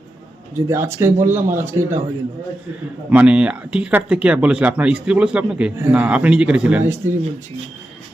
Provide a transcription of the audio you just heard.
যদি আজকেই বললাম আর আজকে এটা হয়ে গেল। মানে টিকিট কাটতে কে বলেছিল? আপনার স্ত্রী বলেছিল আপনাকে, না আপনি নিজে কেটেছিলেন? না, স্ত্রী বলছিল।